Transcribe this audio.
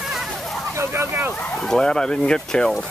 Go, go, go! I'm glad I didn't get killed.